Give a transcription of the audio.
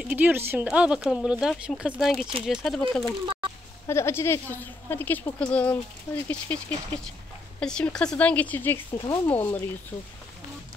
Gidiyoruz şimdi. Al bakalım bunu da. Şimdi kasadan geçireceğiz. Hadi bakalım. Hadi acele et Yusuf. Hadi geç bakalım. Hadi geç geç geç geç. Hadi şimdi kasadan geçireceksin, tamam mı onları Yusuf?